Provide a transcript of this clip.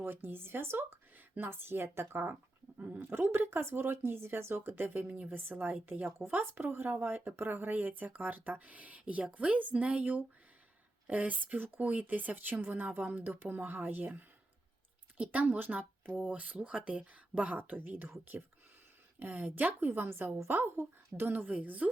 Зворотній зв'язок. У нас є така рубрика "Зворотній зв'язок", де ви мені висилаєте, як у вас програється карта, як ви з нею спілкуєтеся, в чим вона вам допомагає. І там можна послухати багато відгуків. Дякую вам за увагу. До нових зустрічей!